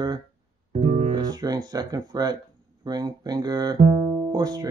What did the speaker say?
Fifth string, second fret, ring finger, fourth string.